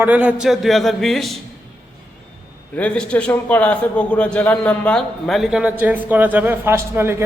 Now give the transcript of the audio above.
Model হচ্ছে 2020, registration করা আছে বগুড়া জেলার নাম্বার, মালিকানা চেঞ্জ করা যাবে, ফার্স্ট মালিকের।